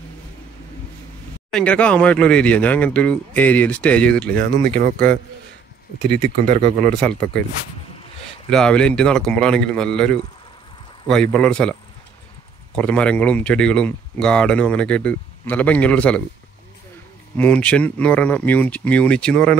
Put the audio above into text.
ഭയങ്കര കാമായിട്ടുള്ളൊരു ഏരിയ. ഞാൻ അങ്ങനത്തെ ഒരു ഏരിയയിൽ സ്റ്റേ ചെയ്തിട്ടില്ല. ഞാൻ നിൽക്കണതൊക്കെ ഇത്തിരി തിക്കും തിരക്കൊക്കെ ഉള്ളൊരു സ്ഥലത്തൊക്കെ ആയിരുന്നു. രാവിലെ എനിക്ക് നടക്കുമ്പോഴാണെങ്കിലും നല്ലൊരു വൈബുള്ളൊരു സ്ഥലം. കുറച്ച് മരങ്ങളും ചെടികളും ഗാർഡനും അങ്ങനെയൊക്കെ ആയിട്ട് നല്ല ഭംഗിയുള്ളൊരു സ്ഥലം. മൂൺഷൻ എന്ന് പറയുന്ന മ്യൂണിച്ച് എന്ന് പറയുന്ന.